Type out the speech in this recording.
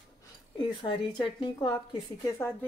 इस हरी चटनी को आप किसी के साथ भी